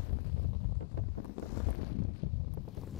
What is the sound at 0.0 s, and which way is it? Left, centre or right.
Wind noise, left.